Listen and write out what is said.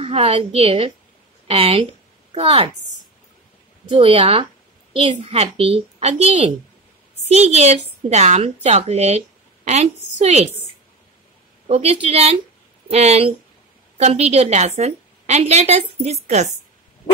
Her gift and cards. Zoya is happy again. She gives them chocolate and sweets. Okay, student, and complete your lesson and let us discuss.